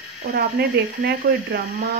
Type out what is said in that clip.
और आपने देखना है कोई ड्रामा।